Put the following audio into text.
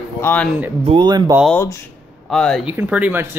On Bool and Balge, you can pretty much